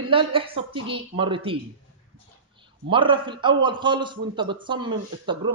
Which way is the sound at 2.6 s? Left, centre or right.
Centre.